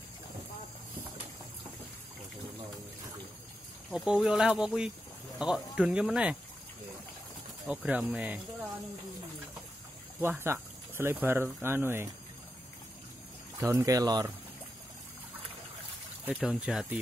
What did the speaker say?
Apa kuwi oleh apa kuwi? Kok don ki meneh? Oh, grame. Wah, sak selebar anu e. Daun kelor. Daun jati.